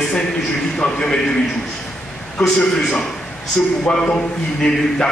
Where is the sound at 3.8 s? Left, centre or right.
Left.